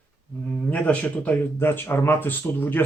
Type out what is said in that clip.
Nie da się tutaj dać armaty 120.